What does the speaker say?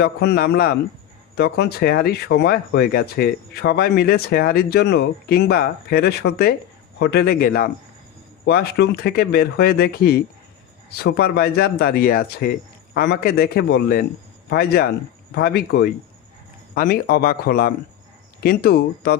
যখন নামলাম তখন সেহারির সময় হয়ে গেছে। সবাই মিলে সেহারির জন্য কিংবা ফ্রেশ হতে হোটেলে গেলাম। ওয়াশরুম থেকে বের হয়ে দেখি সুপারভাইজার দাঁড়িয়ে আছে। আমাকে দেখে বললেন, ভাইজান, ভাবি কই? আমি অবাক হলাম, কিন্তু।